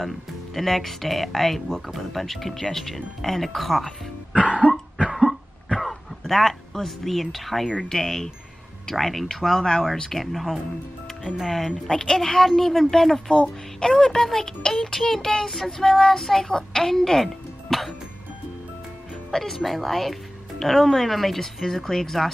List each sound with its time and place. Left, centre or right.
0.6 s a woman's voice: centre
5.2 s throat clearing: centre
7.9 s a woman's voice: centre
13.3 s speech: left; by 17.9 s centre
19.3 s a woman's voice: centre